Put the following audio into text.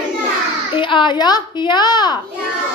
إ آ يا يا.